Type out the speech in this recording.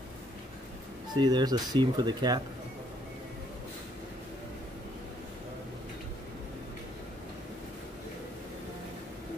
See, there's a seam for the cap.